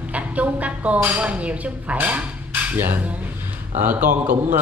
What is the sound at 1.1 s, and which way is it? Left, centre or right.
Speech, right.